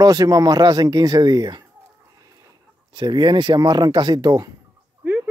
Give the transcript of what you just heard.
Próximo a amarrarse en 15 días. Se viene y se amarran casi todo.